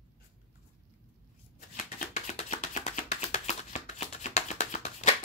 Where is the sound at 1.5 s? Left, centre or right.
Left.